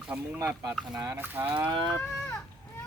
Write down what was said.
ความมุ่งมา่ปรารถนานะครับ